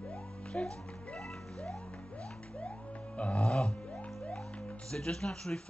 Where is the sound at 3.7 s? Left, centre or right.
Left.